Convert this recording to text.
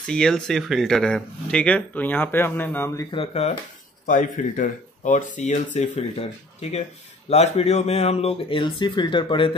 CLC filter है, ठीक है। तो यहाँ पे हमने नाम लिख रखा है पाई फिल्टर और CLC filter, ठीक है। लास्ट वीडियो में हम लोग LC filter पढ़े थे।